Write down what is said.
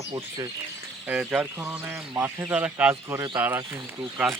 পড়ছে, যার কারণে মাঠে যারা কাজ করে তারা কিন্তু কাজ।